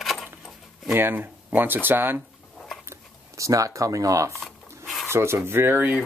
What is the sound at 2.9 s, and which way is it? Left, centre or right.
Speech, right.